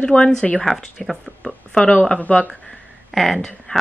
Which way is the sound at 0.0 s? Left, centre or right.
Centre.